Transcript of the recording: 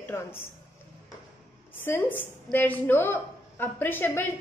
Electrons. Since there is no appreciable